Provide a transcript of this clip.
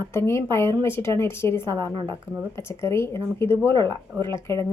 മത്തങ്ങയും പയറും വെച്ചിട്ടാണ് എരിശ്ശേരി സാധാരണ ഉണ്ടാക്കുന്നത്. പച്ചക്കറി നമുക്കിതുപോലുള്ള ഉരുളക്കിഴങ്ങ്.